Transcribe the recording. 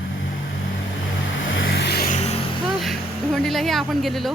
भिवंडीलाही आपण गेलेलो.